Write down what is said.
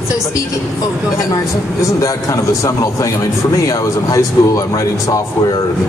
So speaking, oh, go ahead, Mark. Isn't that kind of the seminal thing? I mean, for me, I was in high school, I'm writing software, and